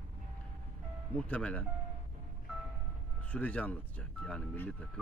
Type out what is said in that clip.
Muhtemelen süreci anlatacak. Yani milli takım.